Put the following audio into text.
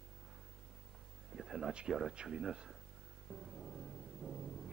Եթե նա աչքի առաջ չլիներ,